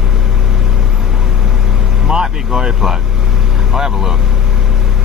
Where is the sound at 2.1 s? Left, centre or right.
Centre.